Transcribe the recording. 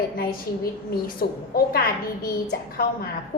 ในชีวิตมีสูง โอกาสดีๆ จะเข้ามา